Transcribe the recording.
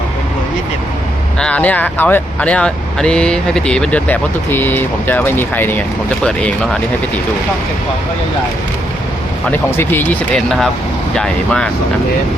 เป็นเบอร์20 อันเนี้ยเอาให้อันนี้ให้พี่ตีเป็นเดินแบบเพราะทุกทีผมจะไม่มีใครนี่ไงผมจะเปิดเองเนาะอันนี้ให้พี่ตีดู ช่องเก็บของก็ใหญ่ อันนี้ของ CP 20N นะครับ ใหญ่มากนะ เมตร